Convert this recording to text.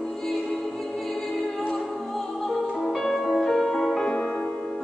(no speech)